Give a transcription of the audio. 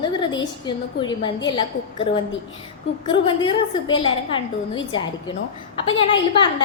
പ്രതീക്ഷിക്കുന്നു. കുഴിമന്തി അല്ല, കുക്കർ മന്തി. കുക്കർ മന്തി റെസിപ്പി എല്ലാവരും കണ്ടു എന്ന് വിചാരിക്കണു. അപ്പം ഞാൻ അതിൽ പറഞ്ഞ.